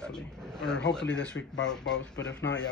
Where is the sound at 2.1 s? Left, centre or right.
Left.